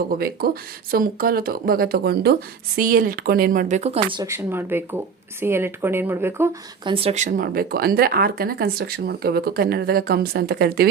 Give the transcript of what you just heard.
ತಗೋಬೇಕು. ಸೊ ಮುಕ್ಕಾಲು ಭಾಗ ತೊಗೊಂಡು ಸಿಯಲ್ಲಿ ಇಟ್ಕೊಂಡು ಏನು ಮಾಡಬೇಕು? ಕನ್ಸ್ಟ್ರಕ್ಷನ್ ಮಾಡಬೇಕು. ಸಿಯಲ್ಲಿ ಇಟ್ಕೊಂಡು ಏನು ಮಾಡಬೇಕು? ಕನ್ಸ್ಟ್ರಕ್ಷನ್ ಮಾಡಬೇಕು. ಅಂದರೆ ಆರ್ಕನ್ನು ಕನ್ಸ್ಟ್ರಕ್ಷನ್ ಮಾಡ್ಕೋಬೇಕು. ಕನ್ನಡದಾಗ ಕಂಸ ಅಂತ ಕರಿತೀವಿ.